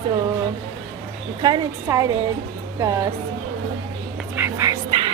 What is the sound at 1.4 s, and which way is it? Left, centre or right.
A woman's voice, centre.